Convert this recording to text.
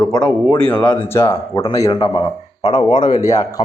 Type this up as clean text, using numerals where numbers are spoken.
ஒரு படம் ஓடி நல்லா இருந்துச்சா உடனே இரண்டாம் பாகம், படம் ஓடவே இல்லையா?